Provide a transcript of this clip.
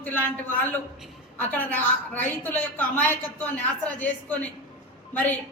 లాంటి వాళ్ళు అక్కడ రైతుల యొక్క అమాయకత్వాన్ని ఆసరా చేసుకొని మరి.